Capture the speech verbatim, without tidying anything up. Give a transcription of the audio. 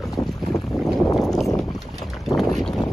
(no speech)